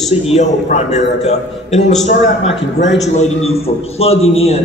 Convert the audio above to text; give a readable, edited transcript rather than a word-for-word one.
CEO of Primerica, and I want to start out by congratulating you for plugging in.